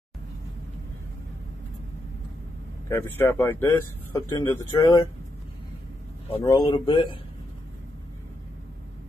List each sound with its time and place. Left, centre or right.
2.9 s speech: centre
6.3 s speech: centre